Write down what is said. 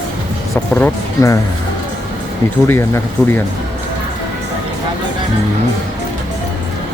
สับปะรดนะ มีทุเรียนนะครับทุเรียน